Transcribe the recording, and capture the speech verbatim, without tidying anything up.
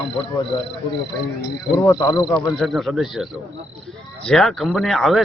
ભટવદર પૂર્વ તાલુકા પંચાયતનો સદસ્ય છું. જ્યાં કંપની આવે.